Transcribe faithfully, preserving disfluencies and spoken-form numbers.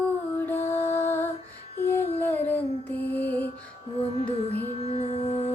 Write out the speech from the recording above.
ಕೂಡ ಎಲ್ಲರಂತೆ ಒಂದು ಹೆಣ್ಣು.